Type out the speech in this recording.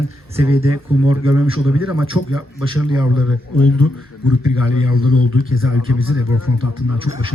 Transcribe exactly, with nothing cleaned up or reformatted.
Seviyede Coolmore görmemiş olabilir ama çok ya- başarılı yavruları oldu. Grup bir galibi yavruları oldu. Keza ülkemizde de War Front hattından çok başarılı.